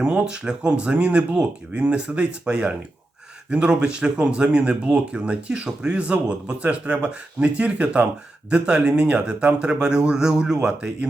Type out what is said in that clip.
Ремонт шляхом заміни блоків. Він не сидить з паяльником. Він робить шляхом заміни блоків на ті, що привіз завод. Бо це ж треба не тільки там деталі міняти, там треба регулювати і